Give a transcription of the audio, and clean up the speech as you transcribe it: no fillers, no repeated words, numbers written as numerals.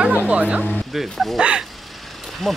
거 아니야? 근데 뭐 한번.